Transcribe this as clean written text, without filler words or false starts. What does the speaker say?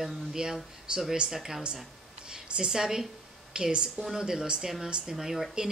Mundial sobre esta causa. Se sabe que es uno de los temas de mayor